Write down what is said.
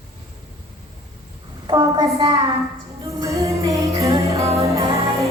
ปอกระซา ดูเหมือนไม่เคยอ่อนแอ